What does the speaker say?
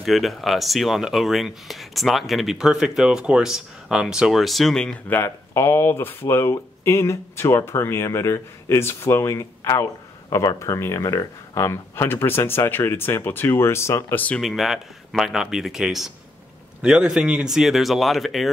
Good seal on the O-ring. It's not going to be perfect though, of course. So we're assuming that all the flow into our permeameter is flowing out of our permeameter. 100% saturated sample 2, we're assuming that might not be the case. The other thing you can see, there's a lot of air.